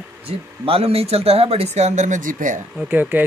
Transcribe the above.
Zip मालूम नहीं चलता है, बट इसका अंदर में जिप है। Okay okay.